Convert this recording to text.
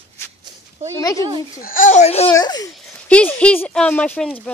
We're making YouTube. Oh, I know it. He's my friend's brother.